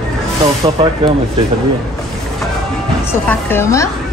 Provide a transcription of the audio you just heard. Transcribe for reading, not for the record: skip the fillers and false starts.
São sofá-cama, você sabia? Sofá-cama.